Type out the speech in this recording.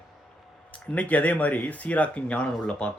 இன்னைக்கு அதே மாதிரி சீராக்கின் ஞான நூலில் பார்க்க.